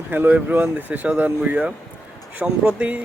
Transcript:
Hello everyone, this is Shahjahan Bhuiyan. সম্প্রতি